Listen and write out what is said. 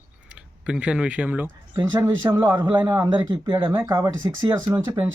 Pension విషయంలో? Pension విషయంలో అర్హులైన అందరికీ ఇప్పించడమే. కాబట్టి 6 ఇయర్స్ నుంచి పెన్షన్.